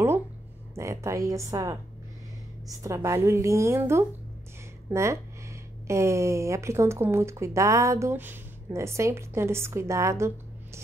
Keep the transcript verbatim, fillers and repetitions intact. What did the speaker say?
Né? Tá aí essa, esse trabalho lindo, né? É, aplicando com muito cuidado, né? Sempre tendo esse cuidado.